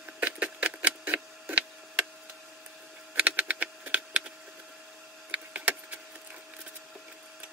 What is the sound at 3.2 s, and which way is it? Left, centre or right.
Typing, right.